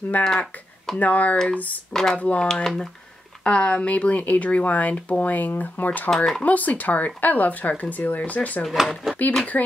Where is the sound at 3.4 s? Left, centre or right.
Left.